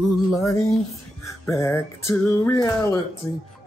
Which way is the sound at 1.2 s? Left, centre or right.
Centre.